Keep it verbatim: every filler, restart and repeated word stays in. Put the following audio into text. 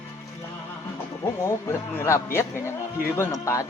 ผมโอ้เปิดมือลาบเป็ดกันยังว่าพี่ไปเบิ่งน้ำปลา